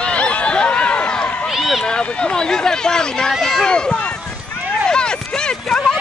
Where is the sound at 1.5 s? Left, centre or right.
Centre.